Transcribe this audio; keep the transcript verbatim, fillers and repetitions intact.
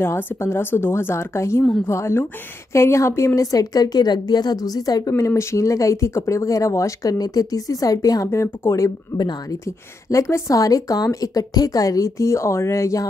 दराज से पंद्रह सौ दो हज़ार का ही मंगवा लूँ। खैर यहाँ पे मैंने सेट करके रख दिया था। दूसरी साइड पे मैंने मशीन लगाई थी, कपड़े वगैरह वॉश करने थे। तीसरी साइड पे यहाँ पे मैं पकौड़े बना रही थी। लाइक मैं सारे काम इकट्ठे कर रही थी और यहाँ।